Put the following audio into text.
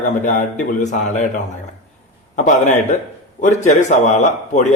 പറ്റിയ അടിപൊളി ഒരു സാലഡായിട്ടാണ് ഉണ്ടാക്കണേ. അപ്പോൾ അതിനായിട്ട് ഒരു ചെറിയ സവാള പൊടി.